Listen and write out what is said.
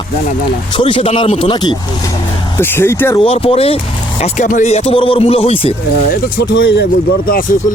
দানা দানা। সরিষা দানার মতো নাকি? তো সেইটা রোয়ার পরে আজকে আপনার এই এত বড় বড় মূলা হয়েছে। এটা ছোট হয়ে যায়, বড় তো আছে।